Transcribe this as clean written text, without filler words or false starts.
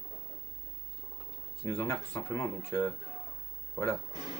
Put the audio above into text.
Qui nous emmerde tout simplement, donc voilà.